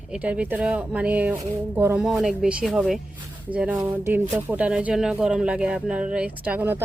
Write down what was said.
এটার ভিতরে মানে গরমও অনেক বেশি হবে, যেন ডিম তো ফোটানোর জন্য গরম লাগে, আপনার এক্সট্রা কোনো।